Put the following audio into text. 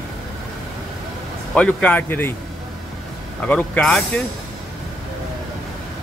Olha o cárter aí. Agora o cárter.